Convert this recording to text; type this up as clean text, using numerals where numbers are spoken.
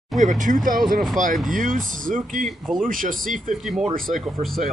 We have a 2005 used Suzuki Volusia C50 motorcycle for sale.